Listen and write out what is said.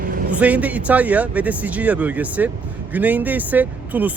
Kuzeyinde İtalya ve de Sicilya bölgesi, güneyinde ise Tunus.